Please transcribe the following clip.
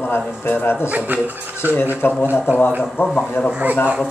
Maraming pera to. Sabi, si Erica muna tawagan ko, manghiram muna ako.